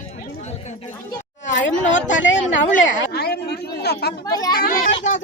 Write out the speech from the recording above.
ಆಯಮ್ಮನ ತಲೆ ಅವಳೆ.